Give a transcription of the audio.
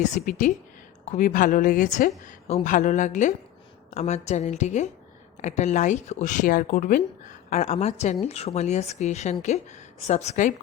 রেসিপিটি খুবই ভালো লেগেছে এবং ভালো লাগলে আমার চ্যানেলটিকে একটা লাইক ও শেয়ার করবেন, আর আমার চ্যানেল সোমালিয়াস ক্রিয়েশনকে সাবস্ক্রাইব।